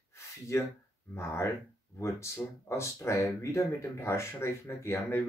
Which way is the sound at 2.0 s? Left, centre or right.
Left.